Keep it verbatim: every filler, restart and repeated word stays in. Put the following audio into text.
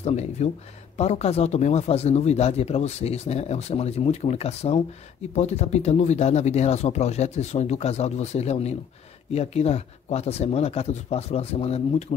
Também, viu? Para o casal também é uma fase de novidade aí para vocês, né? É uma semana de muita comunicação e pode estar pintando novidade na vida em relação a projetos e sonhos do casal de vocês, leonino. E aqui na quarta semana, a Carta dos Pássaros, uma semana muito